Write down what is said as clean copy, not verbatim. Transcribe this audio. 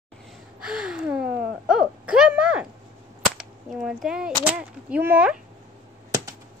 Oh, come on. You want that? Yeah. You more?